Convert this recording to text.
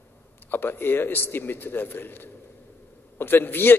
Aber er ist die Mitte der Welt. Und wenn wir